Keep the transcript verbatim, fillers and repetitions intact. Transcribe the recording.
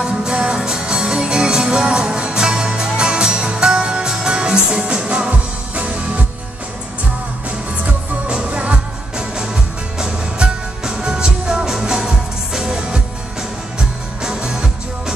Enough to figure you out. You said, come on, we need to talk, let's go for a ride. But you don't have to say a thing. I can read your